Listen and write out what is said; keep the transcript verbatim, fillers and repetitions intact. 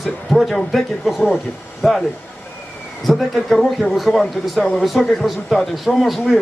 Протягом декількох років. Далі. За декілька років вихованки досягли високих результатів, що можливо.